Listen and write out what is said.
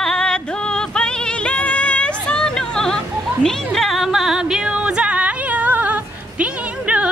धुपैले सानो निन्द्रामा बिउजायो तिम्रो।